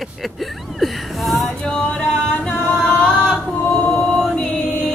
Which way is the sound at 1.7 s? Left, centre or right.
Centre.